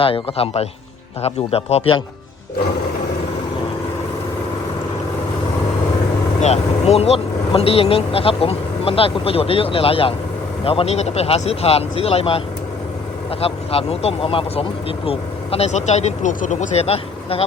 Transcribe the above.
ได้ก็ทำไปนะครับ อยู่แบบพอเพียง เนี่ยมูลว่นมันดีอย่างหนึ่งนะครับ ผมมันได้คุณประโยชน์ได้เยอะหลายๆอย่างเดี๋ยววันนี้ก็จะไปหาซื้อถ่านซื้ออะไรมานะครับถ่านหนูต้มเอามาผสมดินปลูกถ้าในสนใจดินปลูกสูตรหนุ่มเกษตรนะครับ